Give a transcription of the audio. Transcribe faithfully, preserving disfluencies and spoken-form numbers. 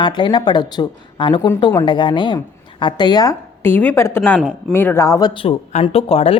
మాటలైనా పడవచ్చు అనుకుంటూ ఉండగానే, అత్తయ్య టీవీ పెడుతున్నాను, మీరు రావచ్చు అంటూ కోడలు.